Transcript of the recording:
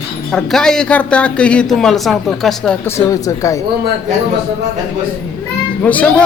अरे काय करता अक्क ही तुम्हाला सांगतो कसं कसं व्हायचं काय. मग शंभर.